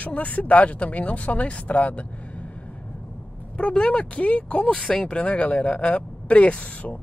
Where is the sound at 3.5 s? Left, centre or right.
Left.